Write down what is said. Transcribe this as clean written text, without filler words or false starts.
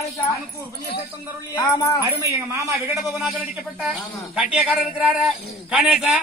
அனுக்கூர் புண்ணிய தந்தருளிய அருமை எங்க மாமா விகடபவனாக நடிக்கப்பட்ட கட்டியக்காரர் இருக்கிறாரு கணேசன்.